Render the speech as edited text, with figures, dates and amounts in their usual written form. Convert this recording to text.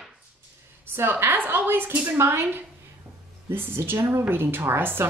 So as always, keep in mind, this is a general reading, Taurus, so